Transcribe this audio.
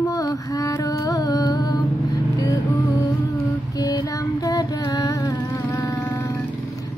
Harôm teu-uke lam dada.